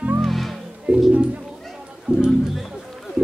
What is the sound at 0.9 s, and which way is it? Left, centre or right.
Music, right.